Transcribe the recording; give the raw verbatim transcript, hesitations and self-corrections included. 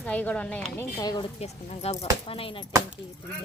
అవి కూడా ఉన్నాయండి, ఇంకా అవి కూడా ఉతికేసుకుందాం గబగబా, పని అయినట్టు. ఇంక.